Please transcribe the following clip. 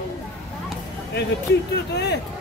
En getuterd, hè?